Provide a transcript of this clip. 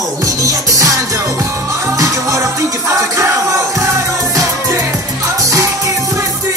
Meet me at the condo. Thinking what I'm thinking, fuck a combo.